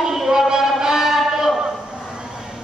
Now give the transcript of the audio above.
Wabarakatuh.